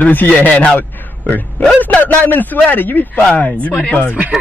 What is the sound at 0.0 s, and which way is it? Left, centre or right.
A man's voice, left.